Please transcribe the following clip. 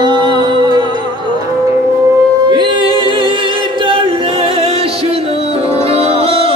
International.